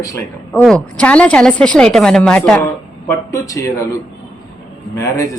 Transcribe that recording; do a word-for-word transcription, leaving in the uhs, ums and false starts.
Special item. ఓ, చాలా చాలా special item అన్నమాట. సో పట్టు చీరలు మ్యారేజ్.